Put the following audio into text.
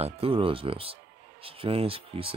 Through those rifts, strange creatures.